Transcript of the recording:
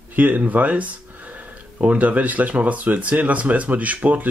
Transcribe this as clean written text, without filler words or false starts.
Hier in Weiß. Und da werde ich gleich mal was zu erzählen. Lassen wir erstmal die sportliche.